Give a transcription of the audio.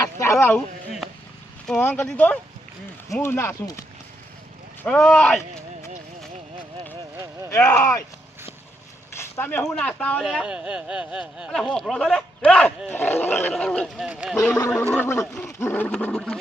નાસ્તા હવે આવું ઓન કરી દીધો, હું નાસું. ઓય ઓય, તમે હું નાસ્તા હો લે? અલે હોભળો છો લે? એ!